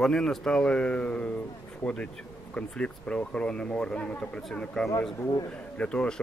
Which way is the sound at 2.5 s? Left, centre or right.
Centre.